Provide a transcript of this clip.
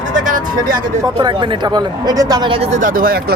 সেটি আগে। কত রাখবেন এটা বলেন? এটার দামে রেখেছে দাদু ভাই 1।